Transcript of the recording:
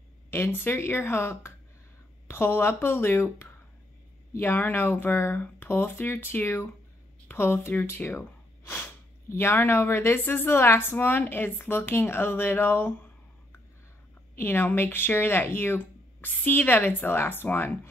Insert your hook, pull up a loop, yarn over, pull through two, pull through two. Yarn over. This is the last one. It's looking a little, you know, make sure that you see that it's the last one.